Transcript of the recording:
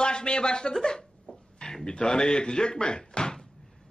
Dolaşmaya başladı da. Bir tane yetecek mi?